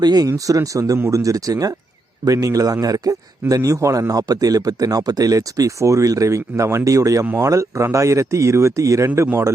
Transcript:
Insurance வந்து முடிஞ்சிருச்சுங்க, பெண்டிங்கில் தாங்க இருக்குது. இந்த new Haaland 4710 47 HP 4 wheel driving. இந்த வண்டியுடைய மாடல் 2022 மாடல்.